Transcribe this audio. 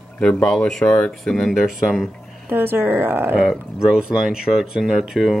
They're bala sharks, and then there's some... Those are... Roseline sharks in there too.